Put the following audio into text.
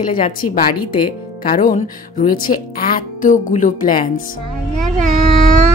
যাচ্ছি বাড়িতে, কারণ রয়েছে এতগুলো প্ল্যানস।